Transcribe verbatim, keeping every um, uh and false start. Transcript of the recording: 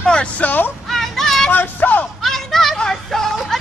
Are so. Are not. Are so. Are not. Are so.